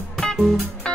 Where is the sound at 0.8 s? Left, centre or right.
Centre.